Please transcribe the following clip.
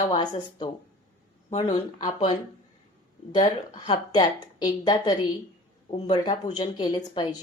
वास असतो. म्हणून आपण दर हप्त्यात एकदा तरी उंबरठा पूजन केलेच पाहिजे.